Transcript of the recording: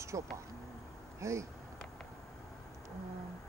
Čopa. Hej.